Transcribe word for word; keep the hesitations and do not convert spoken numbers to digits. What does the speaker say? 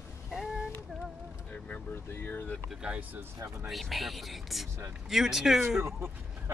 Canada. I remember the year that the guy says, "Have a nice trip," and you said, You and too. You too.